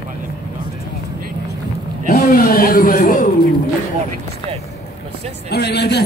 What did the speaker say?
All right, everybody. Whoa. All right, I've got.